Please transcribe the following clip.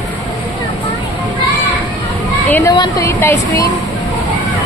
You don't want to eat ice cream?